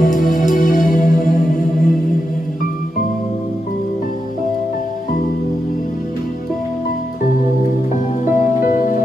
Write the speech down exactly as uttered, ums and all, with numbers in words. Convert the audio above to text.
(no speech)